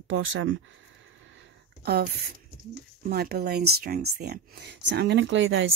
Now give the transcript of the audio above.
Bottom of my balloon strings there. So I'm going to glue those.